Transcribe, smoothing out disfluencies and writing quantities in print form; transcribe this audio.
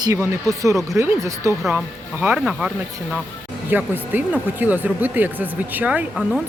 Всі вони по 40 гривень за 100 грам. Гарна, гарна ціна. Якось дивно, хотіла зробити, як зазвичай, анонс.